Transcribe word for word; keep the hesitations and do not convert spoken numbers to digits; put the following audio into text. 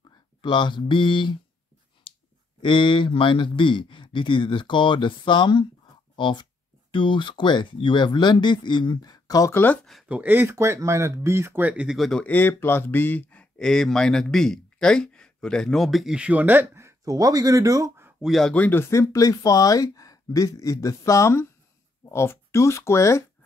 plus B, A minus B. This is called the sum of two squares. You have learned this in calculus. So A squared minus B squared is equal to A plus B, A minus B. Okay, so there's no big issue on that. So what we're going to do, we are going to simplify. This is the sum of two squares.